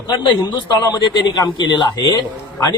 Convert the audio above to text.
अखंड हिंदुस्थानामध्ये त्यांनी काम केलेलं आहे आणि.